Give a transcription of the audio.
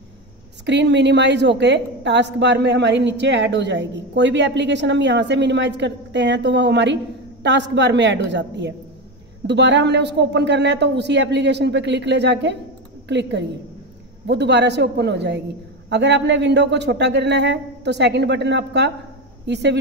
Screen minimise होके task bar में हमारी नीचे ऐड हो जाएगी। कोई भी एप्लीकेशन हम यहाँ से मिनिमाइज करते हैं तो वह हमारी टास्क बार में ऐड हो जाती है। दोबारा हमने उसको ओपन करना है तो उसी एप्लीकेशन पे क्लिक ले जाके क्लिक करिए, वो दोबारा से ओपन हो जाएगी। अगर आपने विंडो को छोटा करना है तो सेकंड बटन आपका इससे।